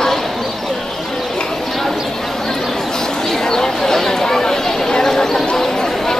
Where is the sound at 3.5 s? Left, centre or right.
Centre.